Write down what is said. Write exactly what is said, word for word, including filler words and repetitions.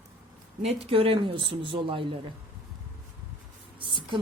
Net göremiyorsunuz olayları. Sıkıntı.